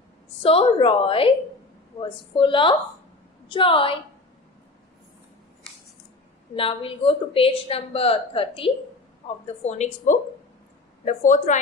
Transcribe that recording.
So Roy was full of joy. Now we'll go to page number 30 of the phonics book. The fourth rhyme.